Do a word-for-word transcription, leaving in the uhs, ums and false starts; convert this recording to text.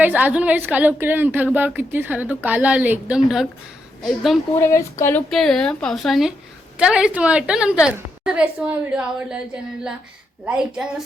गाईस, अजून गाईस कालोख केलं आणि ढग बघा किती सारा तो काला आले एकदम ढग एकदम पुरं गाईस कालोख केलं पावसाने. तर गाईस, तुम्हाला भेटतो नंतर. तर गाईस, तुम्हाला व्हिडिओ आवडला, चॅनलला लाईक, चॅनल.